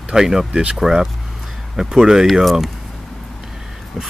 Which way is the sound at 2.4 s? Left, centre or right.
Centre.